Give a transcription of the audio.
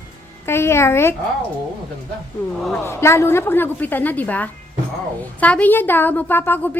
Kay Eric. Ah, oo, maganda. Lalo na pag nagupitan na, di ba? Ah, oo. Sabi niya daw, magpapagupit.